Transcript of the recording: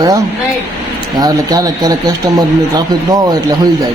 એમ? હા, એટલે ક્યારેક ક્યારેક કસ્ટમરની ટ્રાફિક ન હોય એટલે હોઈ જાય.